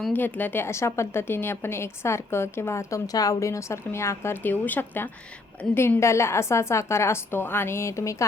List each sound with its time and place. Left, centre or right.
0.1 s a woman's voice: left
6.0 s a woman's voice: left